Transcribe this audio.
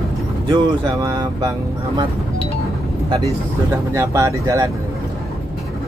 Jo sama Bang Ahmad tadi sudah menyapa di jalan.